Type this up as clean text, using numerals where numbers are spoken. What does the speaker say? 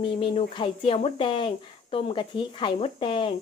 มีเมนูไข่เจียวมดแดง ต้มกะทิไข่มดแดง